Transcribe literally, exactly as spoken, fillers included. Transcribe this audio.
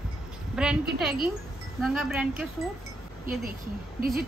Brand की tagging, Ganga brand के suit. ये देखिए डिजिटल।